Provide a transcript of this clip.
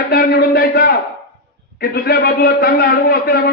गद्दार निवडून द्यायचा की दुसऱ्या बाजूला चांगला अनुभव असलेला?